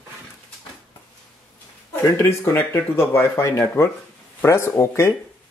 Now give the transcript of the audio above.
Printer is connected to the Wi-Fi network. Press OK.